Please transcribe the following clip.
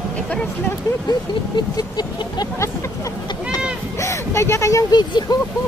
Eh, pares lang. Kanya-kanyang video.